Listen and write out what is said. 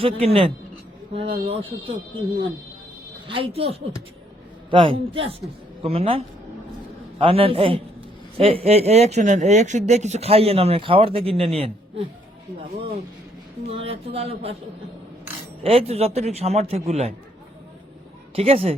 ওষুধ কিনেন? বাবা, ওষুধ তো কিনলাম, খাই তো ওষুধ। তাই? কমতে আছে। কমেন না? আর নেন, এই 100 নেন, এই 100 দিয়ে কিছু খাইয়েন, আপনি খাবার দিয়ে কিনে নিয়েন। বাবু, তোমার এত ভালো পাশে। এই তো যতটুকু সামর্থ্য গুলায়, ঠিক আছে।